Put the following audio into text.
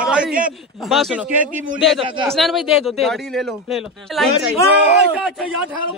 बात सुनो, दे दो हुसनैन भाई, दे दो, गाड़ी ले लो, ले लो। लाइन चाहिए। अच्छा यार।